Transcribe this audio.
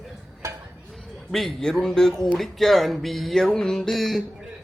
ബിയറുണ്ട് കുടിക്കാൻ, ബിയറുണ്ട്.